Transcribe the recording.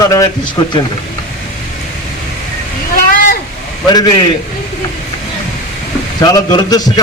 తీసుకొచ్చింది. మరి ఇది చాలా దురదృష్టకరం.